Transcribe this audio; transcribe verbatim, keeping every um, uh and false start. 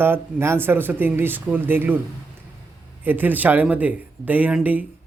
ज्ञान Saraswati English school, Deglur येथील शाळेमध्ये दहीहंडी.